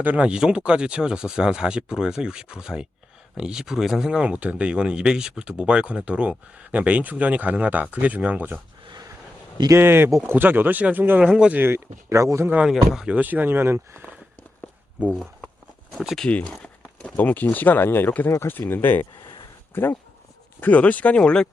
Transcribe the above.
들은 한 이 정도까지 채워졌었어요. 한 40%에서 60% 사이. 한 20% 이상 생각을 못했는데 이거는 220V 모바일 커넥터로 그냥 메인 충전이 가능하다. 그게 중요한 거죠. 이게 뭐 고작 8시간 충전을 한 거지 라고 생각하는 게, 8시간이면은 뭐 솔직히 너무 긴 시간 아니냐 이렇게 생각할 수 있는데, 그냥 그 8시간이 원래